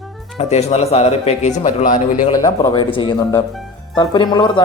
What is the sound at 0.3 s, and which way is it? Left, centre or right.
A man's voice, left.